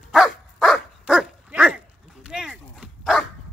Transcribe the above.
Darren. Darren.